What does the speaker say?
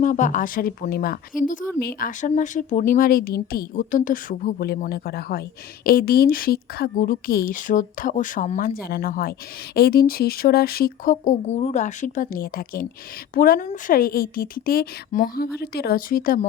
বা আষাঢ়ী পূর্ণিমা। হিন্দু ধর্মে আষাঢ় মাসের পূর্ণিমার এই দিনটি অত্যন্ত শুভ বলে মনে করা হয়। এই দিন শিক্ষা গুরুকেই শ্রদ্ধা ও সম্মান জানানো হয়। এই দিন শিষ্যরা শিক্ষক ও গুরুর আশীর্বাদ নিয়ে থাকেন। পুরাণ অনুসারে এই তিথিতে মহাভারতের রচয়িতা।